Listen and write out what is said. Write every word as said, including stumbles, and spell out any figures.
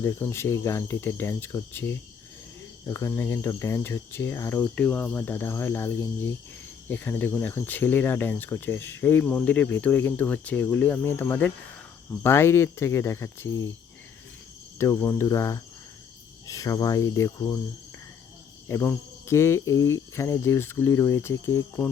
দেখুন সেই গানটিতে ড্যান্স করছে, ওখানে কিন্তু ড্যান্স হচ্ছে। আর ওইটিও আমার দাদা হয়, লাল গেঞ্জি। এখানে দেখুন এখন ছেলেরা ড্যান্স করছে, সেই মন্দিরের ভেতরে কিন্তু হচ্ছে। এগুলি আমি তোমাদের বাইরের থেকে দেখাচ্ছি। তো বন্ধুরা সবাই দেখুন, এবং কে এইখানে জিনিসগুলি রয়েছে, কে কোন।